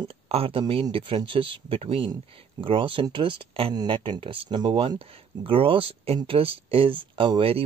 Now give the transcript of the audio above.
Are the main differences between gross interest and net interest. Number one, gross interest is a very